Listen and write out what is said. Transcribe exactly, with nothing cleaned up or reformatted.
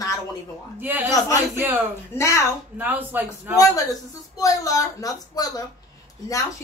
I don't want to even watch. because Yeah, it's like, honestly, yeah. Now, now it's like spoiler. This is a spoiler. Another spoiler. Now she.